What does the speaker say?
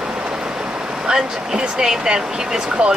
And his name then, he was called